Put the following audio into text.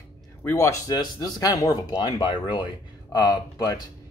We watched this. This is kind of more of a blind buy, really. But